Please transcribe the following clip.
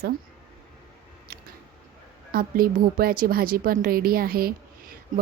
आपली भोपळ्याची भाजी पण रेडी आहे.